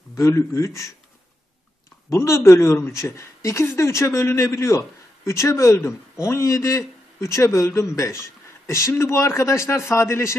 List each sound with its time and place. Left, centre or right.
0.1 s speech: left
2.0 s speech: left